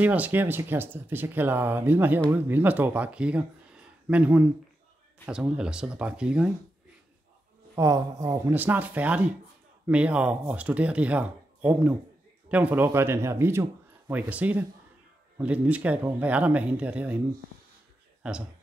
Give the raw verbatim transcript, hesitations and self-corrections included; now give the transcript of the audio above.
Se, hvad der sker, hvis jeg, kaster, hvis jeg kalder Vilma herude. Vilma står bare og kigger. Men hun, altså hun, eller sidder bare og kigger, ikke? Og, og hun er snart færdig med at, at studere det her rum nu. Det har hun fået lov at gøre i den her video, hvor I kan se det. Hun er lidt nysgerrig på, hvad er der med hende der derinde? Altså.